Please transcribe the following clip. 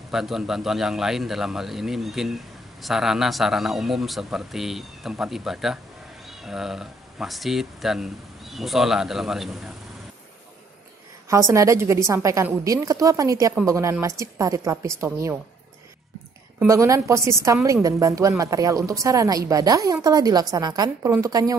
Bantuan-bantuan yang lain dalam hal ini mungkin sarana-sarana umum seperti tempat ibadah, masjid dan musola dalam hal ini. Hal senada juga disampaikan Udin, Ketua Panitia Pembangunan Masjid Parit Lapis Tomio. Pembangunan pos Siskamling dan bantuan material untuk sarana ibadah yang telah dilaksanakan peruntukannya.